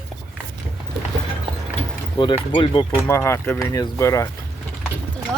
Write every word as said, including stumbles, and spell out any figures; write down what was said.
Будеш бульбу допомагати мені збирати.